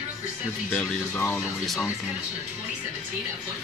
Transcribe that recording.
His belly is all the way sunken.